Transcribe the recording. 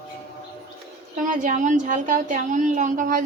তোমরা যেমন ঝাল খাও তেমন লঙ্কা ভাজ।